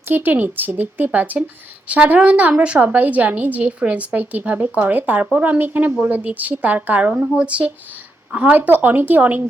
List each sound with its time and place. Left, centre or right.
0.1 s a woman's voice: right